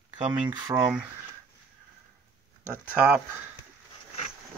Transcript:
Coming from the top.